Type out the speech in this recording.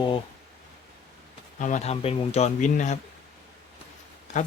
เอามาทำเป็นวงจรวินนะครับ ครับ